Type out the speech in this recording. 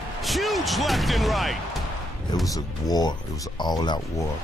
Huge left and right. It was a war. It was an all-out war.